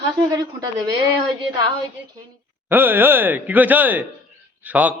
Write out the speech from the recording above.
সবসময় খালি খোঁটা দেবে, এ হয়েছে তা হয়েছে, খেয়ে নি। এই এই কি করছ? শখ।